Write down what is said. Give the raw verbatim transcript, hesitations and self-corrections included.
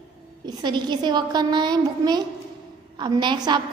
इस तरीके से वर्क करना है बुक में। अब नेक्स्ट आपको।